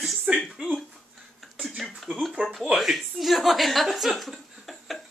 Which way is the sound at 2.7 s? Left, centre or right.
Centre.